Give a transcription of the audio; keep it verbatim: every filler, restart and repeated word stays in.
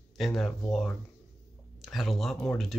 In that vlog had a lot more to do.